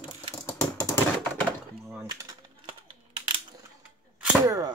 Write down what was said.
Come on. Here.